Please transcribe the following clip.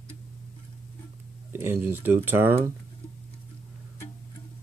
The engines do turn.